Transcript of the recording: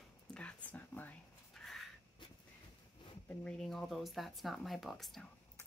That's not my. I've been reading all those that's not my books now.